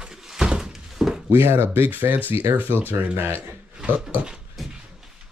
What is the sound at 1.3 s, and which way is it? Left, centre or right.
Speech, right.